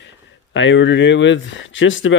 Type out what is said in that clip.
I ordered it with just about